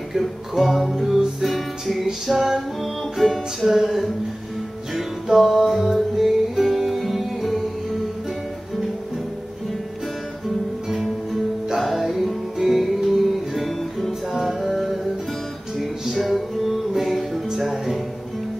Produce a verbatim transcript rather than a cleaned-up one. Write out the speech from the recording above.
กับความรู้สึกที่ฉันเผชิญ อยู่ตอนนี้ แต่ยังมีหนึ่งคำถามที่ฉันไม่เข้าใจ